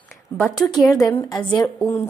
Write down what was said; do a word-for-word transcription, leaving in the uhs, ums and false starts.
but to care them as their own.